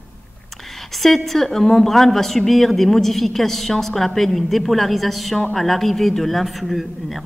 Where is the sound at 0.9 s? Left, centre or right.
Centre.